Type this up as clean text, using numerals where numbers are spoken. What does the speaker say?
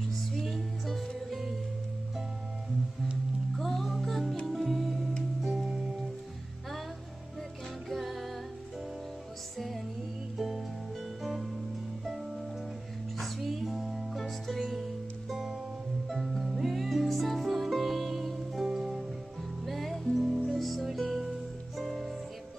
Je suis en furie, une cocotte minute, avec un cœur océanique. Je suis construit comme une symphonie, mais le soliste est